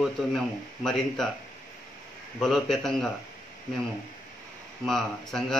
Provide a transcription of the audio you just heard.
మేము మరింత బలోపేతంగా మేము మా సంఘాన్ని.